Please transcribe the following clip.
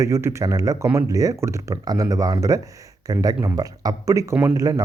YouTube சேனலில் கொமெண்ட்லேயே கொடுத்துருப்பேன் அந்தந்த வாகனத்தில் கண்டாக்ட் நம்பர். அப்படி கொமெண்டில்.